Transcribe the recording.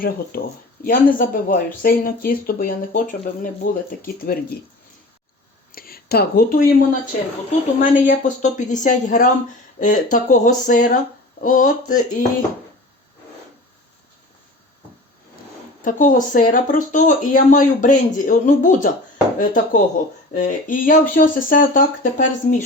Вже готове. Я не забиваю сильно тісто, бо я не хочу, аби вони були такі тверді. Так, готуємо начинку. Тут у мене є по 150 грам такого сира. От, і такого сира простого, і я маю бринзі, ну, будза такого. І я все це так тепер змішую.